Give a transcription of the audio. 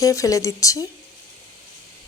ফেলে দিচ্ছি।